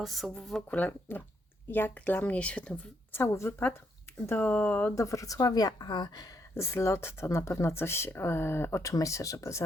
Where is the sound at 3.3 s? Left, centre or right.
Left.